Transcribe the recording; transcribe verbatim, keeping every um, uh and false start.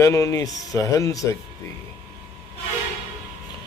સહન શક્તિ.